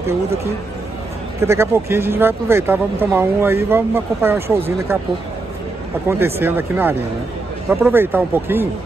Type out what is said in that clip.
Conteúdo aqui, porque daqui a pouquinho a gente vai aproveitar, vamos tomar um aí, vamos acompanhar o showzinho daqui a pouco acontecendo aqui na arena, né? Para aproveitar um pouquinho.